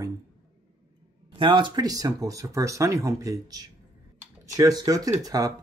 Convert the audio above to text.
Now it's pretty simple. So first on your homepage, just go to the top